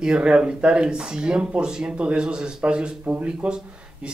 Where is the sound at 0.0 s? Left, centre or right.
Centre.